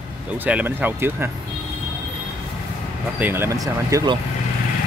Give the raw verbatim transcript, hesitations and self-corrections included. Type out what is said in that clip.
Chủ xe lên bánh sau trước ha. Có tiền là lên bánh sau bánh trước luôn.